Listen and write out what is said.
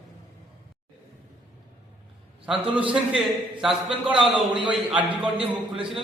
শান্তনু সেনকে সাসপেন্ড করা হলো, উনি ওই আরজিকর নিয়ে মুখ খুলেছিলেন।